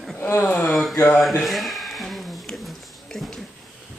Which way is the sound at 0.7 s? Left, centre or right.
Centre.